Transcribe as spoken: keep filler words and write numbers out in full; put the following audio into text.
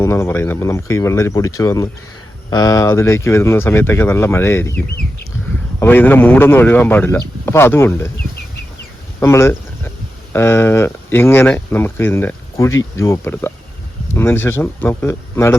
എന്നാണ് പറയുന്നത്. അപ്പം നമുക്ക് ഈ വെള്ളരി പൊടിച്ച് വന്ന് ആ, അതിലേക്ക് വരുന്ന സമയത്തൊക്കെ നല്ല മഴയായിരിക്കും. അപ്പോൾ ഇതിനെ മൂടൊന്നും ഒഴുകാൻ പാടില്ല. അപ്പോൾ അതുകൊണ്ട് നമ്മൾ എങ്ങനെ നമുക്ക് ഇതിന്റെ കുഴി രൂപപ്പെടുത്താം, എന്നതിന് ശേഷം നമുക്ക് നട.